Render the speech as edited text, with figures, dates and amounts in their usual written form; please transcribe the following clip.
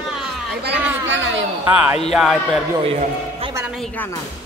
Ahí va la mexicana, viejo. Ay, ya, perdió, hija. Ahí va la mexicana.